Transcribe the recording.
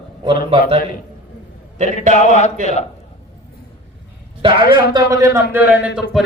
वरण भाताने. त्यांनी डावा हात केला. डाव्या हातामध्ये नामदेवरायाने तो.